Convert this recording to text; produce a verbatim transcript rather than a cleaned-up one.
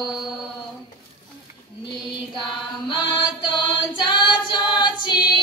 Niga maton jajochi.